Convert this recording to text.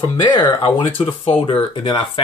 From there, I went into the folder and then I